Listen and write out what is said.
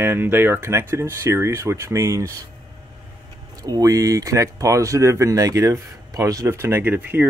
And they are connected in series, which means we connect positive and negative, positive to negative here.